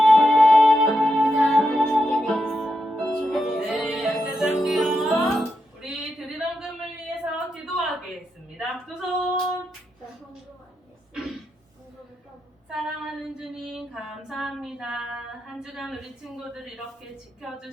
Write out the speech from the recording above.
그 사람은 죽게 돼 있어. 지옥에서. 네, 여기까지 할게요. 우리 드린 헌금을 위해서 기도하겠습니다. 두 손. 나 헌금 안 했어. 헌금을 까먹. 사랑하는 주님 감사합니다. 한 주간 우리 친구들 이렇게 지켜주시고.